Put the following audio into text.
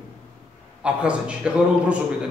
აფხაზეთში. ეხლა რო უფროსობენ და.